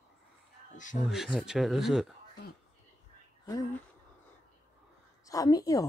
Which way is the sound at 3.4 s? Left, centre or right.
Centre.